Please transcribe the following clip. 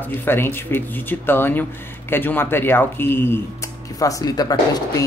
Diferente, feito de titânio, que é de um material que facilita para cães que